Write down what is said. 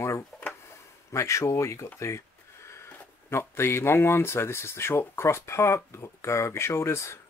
Want to make sure you got the, not the long one, so this is the short cross part, go over your shoulders.